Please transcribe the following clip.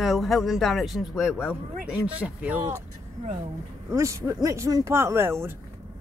Hope them directions work well. In Sheffield. Park Road. Richmond Park Road.